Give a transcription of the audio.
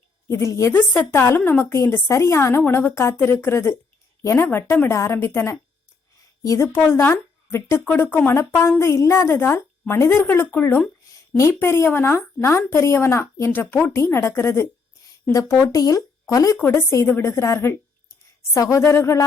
இதில் எது செத்தாலும் நமக்கு இன்று சரியான உணவு காத்திருக்கிறது என வட்டமிட ஆரம்பித்தன. இதுபோல்தான் விட்டுக் கொடுக்கும் மனப்பாங்கு இல்லாததால் மனிதர்களுக்குள்ளும் நீ பெரியவனா நான் பெரியவனா என்ற போட்டி நடக்கிறது. இந்த போட்டியில் கொலை கூட செய்து விடுகிறார்கள். சகோதரர்களா.